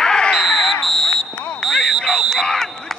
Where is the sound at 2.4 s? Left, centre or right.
Centre.